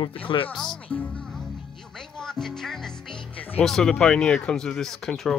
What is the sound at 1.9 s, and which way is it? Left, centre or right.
Music, centre.